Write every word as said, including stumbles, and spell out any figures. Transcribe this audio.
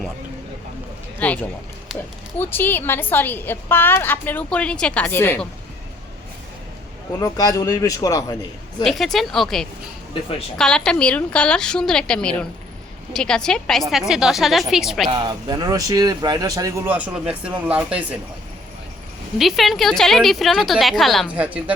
জমাট, ফুল জমাট। কুচি মানে সরি, পার আপনার উপরে নিচে কাজ এরকম। কোনো কাজ উনিশ বিশ করা হয়নি। দেখেছেন? ওকে। ডিফারেন্ট। কালারটা মেরুন কালার, সুন্দর একটা মেরুন। ঠিক আছে, প্রাইস থাকছে দশ হাজার fixed price. Banarasi bridal শাড়িগুলো আসলে ম্যাক্সিমাম লালটাই সেল হয়। ডিফারেন্ট কেউ চাইলে ডিফারেন্টও তো দেখালাম। হ্যাঁ, চিন্তা।